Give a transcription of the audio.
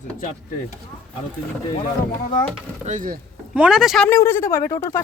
চারটে আরো তিনটে। মনাতে সামনে উঠে যেতে পারবে টোটোর পাশে।